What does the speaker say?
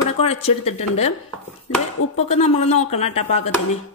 ഇവിടെ കുഴച്ചെടുത്തിട്ടുണ്ട്. ഇത് ഉപ്പൊക്കെ നമ്മൾ നോക്കണം കേട്ടോ പാകത്തിന്.